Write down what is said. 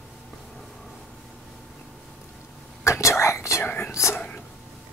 Contractions and.